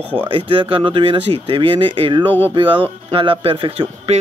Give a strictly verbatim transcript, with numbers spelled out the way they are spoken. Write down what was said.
Ojo, este de acá no te viene así, te viene el logo pegado a la perfección.